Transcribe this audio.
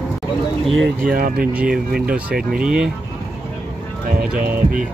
ये जी यहाँ पे जी विंडो साइड मिली है और जो अभी।